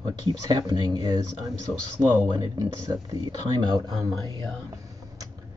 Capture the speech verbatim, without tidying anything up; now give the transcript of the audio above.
What keeps happening is I'm so slow and I didn't set the timeout on my uh,